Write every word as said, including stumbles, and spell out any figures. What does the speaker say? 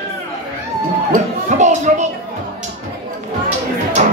Come on, drummer.